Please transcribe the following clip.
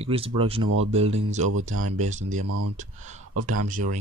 Increase the production of all buildings over time based on the amount of time sharing.